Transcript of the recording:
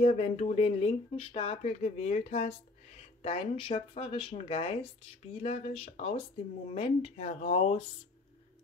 Wenn du den linken Stapel gewählt hast, deinen schöpferischen Geist spielerisch aus dem Moment heraus.